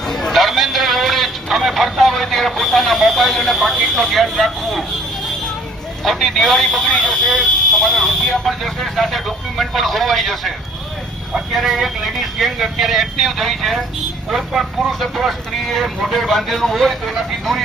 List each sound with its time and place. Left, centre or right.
0.1 s a sound: centre
6.1 s speech: centre
6.8 s speech: left
7.1 s speech: centre
11.5 s speech: centre